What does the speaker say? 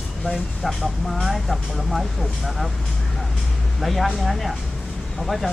ใบจากดอกไม้จากผลไม้สุกนะครับ ระยะนี้เนี่ย เขาก็จะ